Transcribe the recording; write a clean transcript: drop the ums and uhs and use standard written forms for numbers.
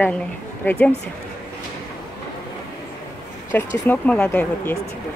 Пройдемся. Сейчас чеснок молодой вот есть.